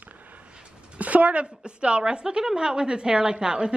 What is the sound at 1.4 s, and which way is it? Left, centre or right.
A woman's voice, right.